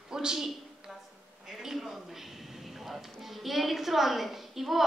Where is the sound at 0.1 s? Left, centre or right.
Centre.